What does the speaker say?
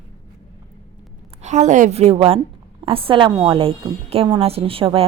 Hello everyone, আসসালামু আলাইকুম। কেমন আছেন সবাই?